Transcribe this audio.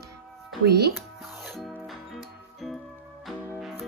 Qui.